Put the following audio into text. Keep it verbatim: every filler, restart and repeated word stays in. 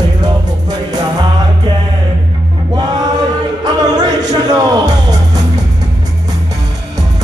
Love will break your heart again. Why? I'm original.